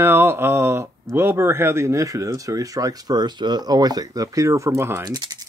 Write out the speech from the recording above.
Now, Wilbur had the initiative, so he strikes first. Oh, wait a second. Peter from behind.